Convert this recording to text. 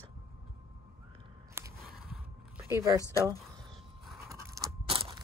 Pretty versatile.